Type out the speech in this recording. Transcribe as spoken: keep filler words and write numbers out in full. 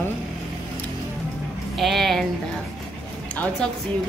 And uh, I'll talk to you.